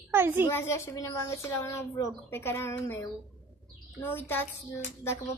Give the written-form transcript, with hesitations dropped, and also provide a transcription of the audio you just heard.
Hai, zi. Bună ziua și bine v-am găsit la un nou vlog pe canalul meu. Nu uitați, dacă vă